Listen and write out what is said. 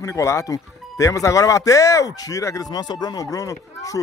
Nicolato. Temos agora, bateu! Tira Griezmann, sobrou no Bruno.